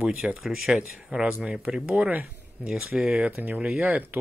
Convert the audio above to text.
Будете отключать разные приборы. Если это не влияет, то